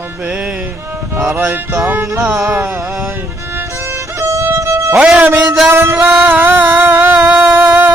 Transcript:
হারাইতাম নাই। ওই আমি জানলাম।